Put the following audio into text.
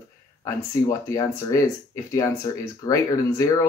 and see what the answer is. If the answer is greater than 0,